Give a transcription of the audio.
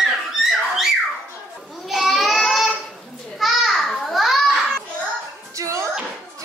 쭉.